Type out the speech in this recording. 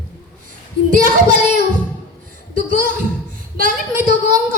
Hindi ako baliw! Dugo! Bakit may dugo ang